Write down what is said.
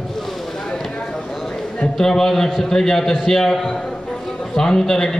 Uttarabhadra Nakshatra జాతస్య Sanvitha Reddy.